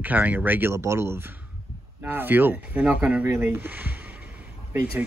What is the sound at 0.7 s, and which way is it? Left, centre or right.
Speech, right.